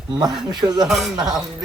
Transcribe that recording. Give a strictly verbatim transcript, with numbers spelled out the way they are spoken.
মাংস যখন নামবে।